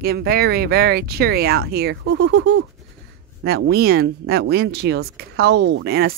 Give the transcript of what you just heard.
Getting very, very cheery out here. That wind chill's cold. And a